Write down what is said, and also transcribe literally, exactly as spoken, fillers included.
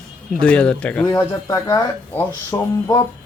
দুই হাজার টাকা। দুই হাজার টাকায় অসম্ভব।